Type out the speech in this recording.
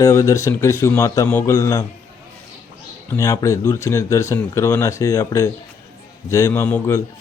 હવે દર્શન કરીશું માતા મોગલના અને આપણે દૂરથી જ દર્શન કરવાના છે આપણે. જય મા મોગલ.